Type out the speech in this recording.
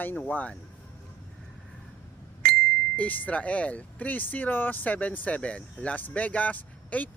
Israel 3077, Las Vegas.